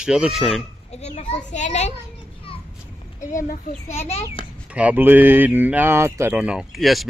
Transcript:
The other train. Is it מחוסנת? Is it מחוסנת? Probably not. I don't know. Yes.